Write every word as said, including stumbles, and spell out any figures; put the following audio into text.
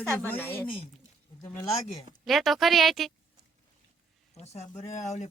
જોઈએ નહીં. તમને લાગે. લે તો ખરી અહીંથી. પછી બરે ઓલી.